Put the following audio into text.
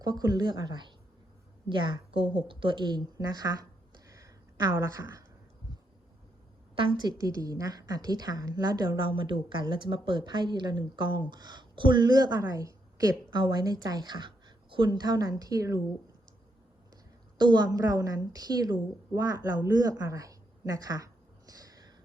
ว่าคุณเลือกอะไร อย่าโกหกตัวเองนะคะ เอาละค่ะ ตั้งจิตดีๆนะ อธิษฐานแล้วเดี๋ยวเรามาดูกัน เราจะมาเปิดไพ่ทีละหนึ่งกอง คุณเลือกอะไร เก็บเอาไว้ในใจค่ะ คุณเท่านั้นที่รู้ ตัวเรานั้นที่รู้ว่าเราเลือกอะไรนะคะ